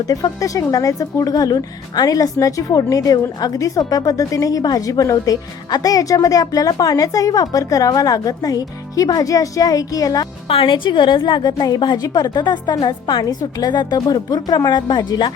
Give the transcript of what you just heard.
फक्त शेंगदाण्याचं कूट घालून आणि लसणाची फोडणी देऊन अगदी सोप्या पद्धतीने ही भाजी बनवते. आता याच्यामध्ये आपल्याला पाण्याचाही वापर करावा लागत नाही. ही भाजी अशी आहे की याला पाण्याची गरज लागत नाही. भाजी परतत असतानाच पाणी सुटलं जातं भरपूर प्रमाणात भाजीला.